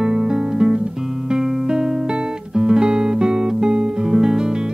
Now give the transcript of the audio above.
(no speech)